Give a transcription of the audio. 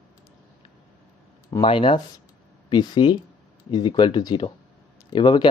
Minus PC is equal to 0। এভাবে কেন?